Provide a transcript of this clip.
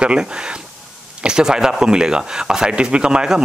कर लें, इससे फायदा आपको मिलेगा, असाइटिस भी कम आएगा।